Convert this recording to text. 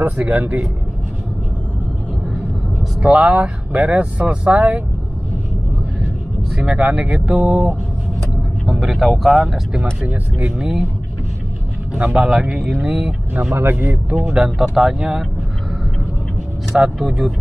Harus diganti. Setelah beres selesai, si mekanik itu memberitahukan estimasinya segini, nambah lagi ini, nambah lagi itu, dan totalnya